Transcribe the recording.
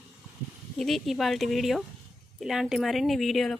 ఇది ఇవాల్టి వీడియో. ఇలాంటి మరిన్ని వీడియోల.